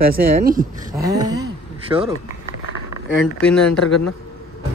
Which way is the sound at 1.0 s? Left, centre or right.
Centre.